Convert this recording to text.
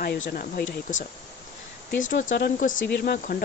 आयोजना भइरहेको छ। तेस्रो चरणको शिविरमा खण्ड।